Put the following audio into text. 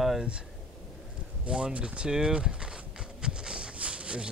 Is 1 to 2. There's